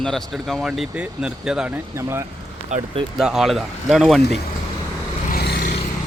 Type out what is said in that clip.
ഒന്ന് റെസ്റ്റ് എടുക്കാൻ വേണ്ടിയിട്ട് നിർത്തിയതാണ്. നമ്മളെ അടുത്ത് ഇതാ ആളിതാ, ഇതാണ് വണ്ടി.